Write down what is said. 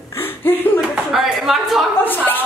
All right, am I talking loud?